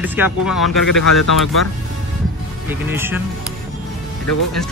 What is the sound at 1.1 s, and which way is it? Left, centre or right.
Speech, left.